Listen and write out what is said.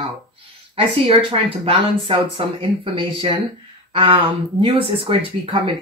I see you're trying to balance out some information. News is going to be coming.